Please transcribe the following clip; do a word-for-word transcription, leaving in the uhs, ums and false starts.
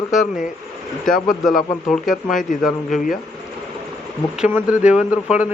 सरकारने त्याबद्दल आपण थोडक्यात माहिती जाणून घेऊया. मुख्यमंत्री देवेंद्र फडणवीस.